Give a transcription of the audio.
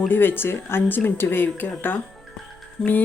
മൂടി വെച്ച് 5 മിനിറ്റ് വേവിക്കാം കേട്ടോ. മീൻ.